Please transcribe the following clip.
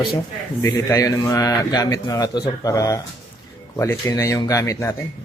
Bili tayo ng mga gamit mga katusok para quality na yung gamit natin.